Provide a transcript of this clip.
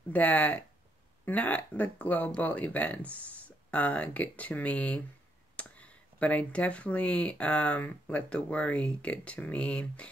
That not the global events get to me, but I definitely let the worry get to me.